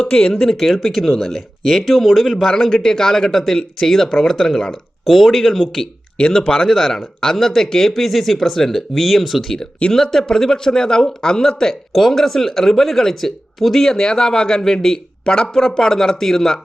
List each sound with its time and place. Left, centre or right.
0.0 s speech: centre
0.5 s speech: centre
4.7 s speech: centre
6.1 s speech: left
6.6 s speech: centre
15.2 s speech: left